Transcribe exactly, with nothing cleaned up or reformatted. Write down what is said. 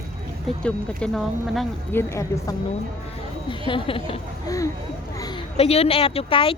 เจ๊จุ๋มกับเจ๊น้องมานั่งยืนแอบอยู่ฝั่งนู้น ไปยืนแอบอยู่ไกล